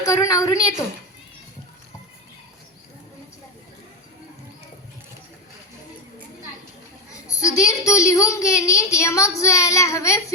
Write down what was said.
करून आवरून येतो. सुधीर, तू लिहून घे नीट, यमक जुळायला हवे.